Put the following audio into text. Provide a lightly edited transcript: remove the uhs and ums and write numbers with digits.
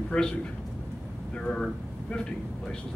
Impressive. There are 50 places.